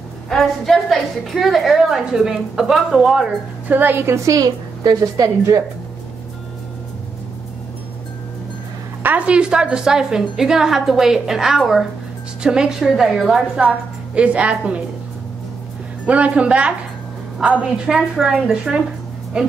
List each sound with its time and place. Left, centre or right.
0.3 s a woman's voice: centre
3.6 s a woman's voice: right
4.3 s a woman's voice: right
9.0 s a woman's voice: centre
16.1 s a woman's voice: centre